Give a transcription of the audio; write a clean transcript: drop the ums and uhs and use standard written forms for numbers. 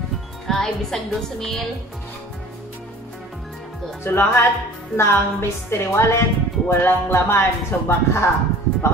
Ay, bisag 2,000. So lahat ng mystery wallet walang laman. So baka